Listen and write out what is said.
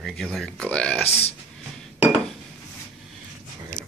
Regular glass. We're going to